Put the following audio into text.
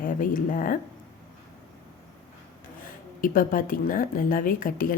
தேவையில்லை. இப்போ பார்த்திங்கன்னா நல்லாவே கட்டிகள்.